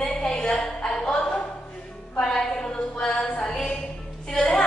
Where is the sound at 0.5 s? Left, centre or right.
Centre.